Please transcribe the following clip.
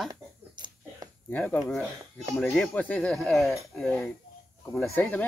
Ya, como le dije, pues es como las 6 también.